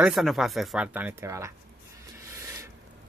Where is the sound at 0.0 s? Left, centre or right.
Centre.